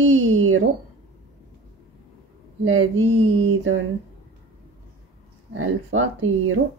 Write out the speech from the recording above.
لذيذ. الفطير.